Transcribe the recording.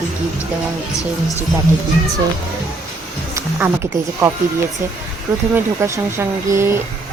Gift দেওয়া হচ্ছে, মিষ্টি তাকে দিচ্ছে, আমাকে তো এই যে কফি দিয়েছে। প্রথমে ঢোকার সঙ্গে সঙ্গে।